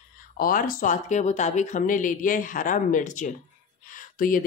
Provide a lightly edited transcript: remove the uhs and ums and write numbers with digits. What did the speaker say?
और स्वाद के मुताबिक हमने ले लिया है हरा मिर्च। तो ये।